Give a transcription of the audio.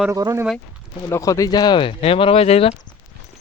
કરો ને ભાઈ, ડખો થઈ જાય હવે. હે મારા ભાઈ જઈલા.